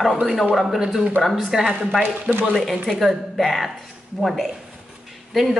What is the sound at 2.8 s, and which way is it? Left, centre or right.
A woman's voice, centre.